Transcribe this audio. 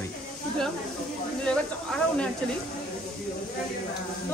చూసారా? మీ దగ్గర చాలా ఉన్నాయి యాక్చువల్లీ.